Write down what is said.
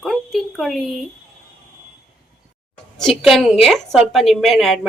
ತಿನ್ಕೊಳ್ಳಿ. ಚಿಕನ್ಗೆ ಸ್ವಲ್ಪ ನಿಂಬೆಹಣ್ಣು ಆ್ಯಡ್.